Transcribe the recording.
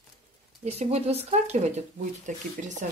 Если будет выскакивать, вот будете такие пересаживать.